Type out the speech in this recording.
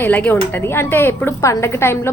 ఇలాగే ఉంటుంది. అంటే ఎప్పుడు పండగ టైంలో.